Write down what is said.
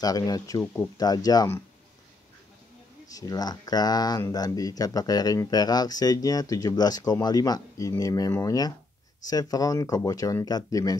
Besarnya cukup tajam. Silahkan, dan diikat pakai ring perak, size-nya 17,5. Ini memonya Chevron Cabochon Cut dimensi.